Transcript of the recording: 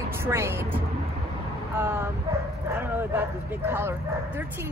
Trained. I don't know about this big collar. 13